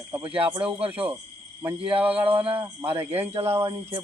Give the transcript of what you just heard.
તો પછી આપણે એવું કરશો, મંજીરા વગાડવાના, મારે ગેંગ ચલાવવાની છે.